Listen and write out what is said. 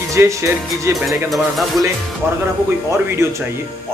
कीजिए, शेयर कीजिए, bell icon दबाना ना भूलें। और अगर आपको कोई और वीडियो चाहिए।